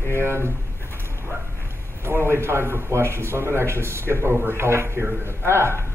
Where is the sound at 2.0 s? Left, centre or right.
Right.